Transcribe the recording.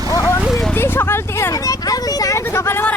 আমি যে সকাল থেকে সকালে।